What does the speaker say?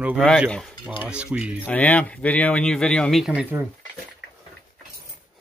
Over to Joe while I squeeze. I am videoing you, videoing me coming through.